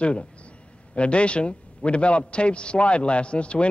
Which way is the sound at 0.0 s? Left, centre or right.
Left.